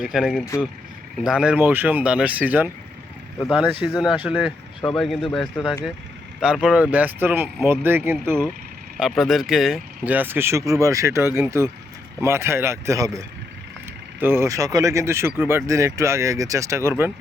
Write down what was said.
এখানে কিন্তু ধানের মৌসুম, ধানের সিজন। তো ধানের সিজনে আসলে সবাই কিন্তু ব্যস্ত থাকে। তারপরে ব্যস্তর মধ্যেই কিন্তু আপনাদেরকে যে আজকে শুক্রবার সেটাও কিন্তু মাথায় রাখতে হবে। তো সকলে কিন্তু শুক্রবার দিন একটু আগে আগে চেষ্টা করবেন।